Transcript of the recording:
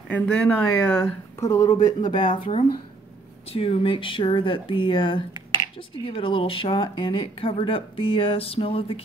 And then I put a little bit in the bathroom to make sure that the, just to give it a little shot, and it covered up the smell of the